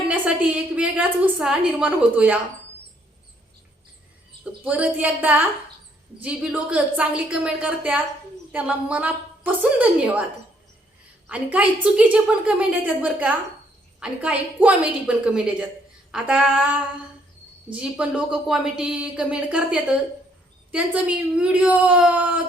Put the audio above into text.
काढण्यासाठी एक वेगळाच उत्साह निर्माण होतो या. तर परत एकदा जी बी लोक चांगली कमेंट करतात त्यांना मनापासून धन्यवाद. आणि काही चुकीचे पण कमेंट येतात बरं का, आणि काही कॉमेडी पण कमेंट येतात. आता जी पण लोक कॉमेडी कमेंट करतात त्यांचं मी व्हिडिओ.